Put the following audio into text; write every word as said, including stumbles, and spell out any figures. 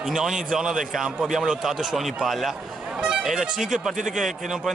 In ogni zona del campo, abbiamo lottato su ogni palla. È da cinque partite che, che non prendiamo.